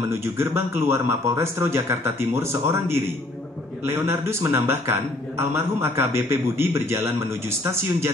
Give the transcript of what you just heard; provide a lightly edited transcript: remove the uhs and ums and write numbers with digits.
Menuju gerbang keluar Mapolrestro Jakarta Timur seorang diri. Leonardus menambahkan, almarhum AKBP Budi berjalan menuju stasiun.